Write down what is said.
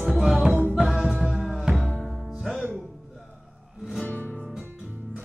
Upa, upa. Segunda.